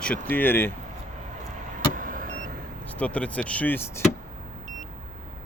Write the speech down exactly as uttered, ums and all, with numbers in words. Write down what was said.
чотири, сто тридцять шість.